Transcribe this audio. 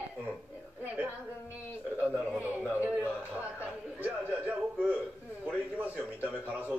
うん。ね、番組。あ、なるほど、なるほど。いろいろわかる。じゃあ僕、これいきますよ。見た目辛そう。